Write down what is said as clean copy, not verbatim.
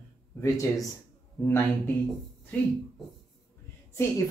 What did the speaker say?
which is 93. See, if